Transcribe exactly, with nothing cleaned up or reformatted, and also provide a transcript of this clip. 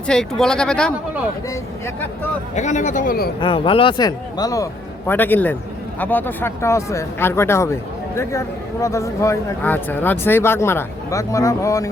আচ্ছা, একটু বলা যাবে দাম? এখানে কথা বলো। হ্যাঁ, ভালো আছেন? ভালো। কয়টা কিনলেন? আপাতত ষাটটা আছে। আর কয়টা হবে? দেখি আর পুরো দশক হয় নাকি। আচ্ছা, রাজশাহী বাগমারা। বাগমারা ভবানী।